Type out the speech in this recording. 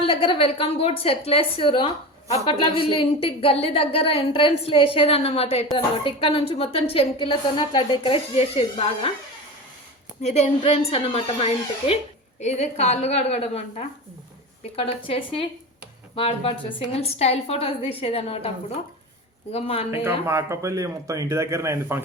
దగ్గర welcome board settle చేస్తారు. అప్పట్లో వీళ్ళు ఇంటికి గల్లీ దగ్గర ఎంట్రన్స్ వేసేది అన్నమాట. ఇట్లా అనమాట. ఇక్కడ నుంచి మొత్తం చెంకిలతో అట్లా డెకరేట్ చేసేది బాగా. ఇది ఎంట్రన్స్ అన్నమాట మా ఇంటికి. ఇది కాళ్ళు కడగడం అంట. ఇక్కడ వచ్చేసి మాడపడుచు single style photos తీసేది అనమాట అప్పుడు. ఇంకా మా అన్నయ్య. ఇంకా మా అక్క పెళ్ళి మొత్తం ఇంటి దగ్గరనే అయింది. ఫంక్షన్.